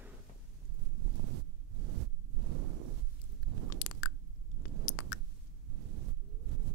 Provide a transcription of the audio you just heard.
(no speech)